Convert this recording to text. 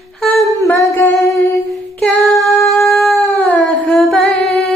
हम मगर क्या खबर।